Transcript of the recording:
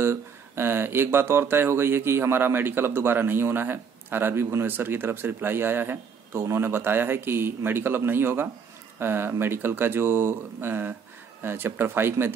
एक बात और तय हो गई है कि हमारा मेडिकल अब दोबारा नहीं होना है। आरआरबी भुवनेश्वर की तरफ से रिप्लाई आया है, तो उन्होंने बताया है कि मेडिकल अब नहीं होगा। मेडिकल का जो चैप्टर 5 में।